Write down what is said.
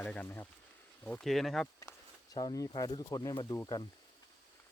อะไรกันนะครับ โอเคนะครับ เช้านี้พาทุกคนเนี่ยมาดูกัน